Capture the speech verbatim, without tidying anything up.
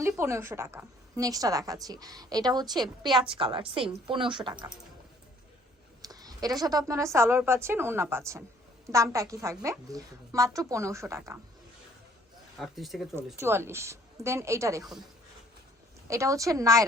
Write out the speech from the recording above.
Only পনেরোশো টাকা। নেক্সটটা দেখাচ্ছি, এটা হচ্ছে পেঁয়াজ কালার, সেম পনেরোশো টাকা। এটার সাথে আপনারা সালোয়ার পাচ্ছেন, ওড়না পাচ্ছেন, দামটা একই থাকবে, মাত্র পনেরোশো টাকা। আটত্রিশ থেকে চুয়াল্লিশ। চুয়াল্লিশ। দেন এইটা দেখুন, এটা হচ্ছে নায়রা।